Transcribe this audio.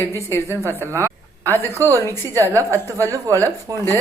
எப்படி செய்யறதுன்னு பார்த்துடலாம். அதுக்கு ஒரு மிக்சி ஜாரில் 10 பல்லு போல் பூண்டு,